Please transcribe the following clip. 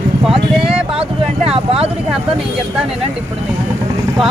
బాదుడే బాదుడు అంటే ఆ బాదుడికి అర్థం నేను చెప్తాను వినండి ఇప్పుడు మీకు.